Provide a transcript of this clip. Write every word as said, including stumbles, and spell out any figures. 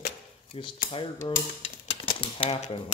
Because tire growth can happen.